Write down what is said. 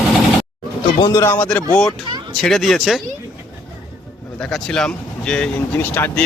তো বন্ধুরা, আমাদের বোট ছেড়ে দিয়েছে। আমি দেখাচ্ছিলাম যে ইঞ্জিন স্টার্ট দিয়ে।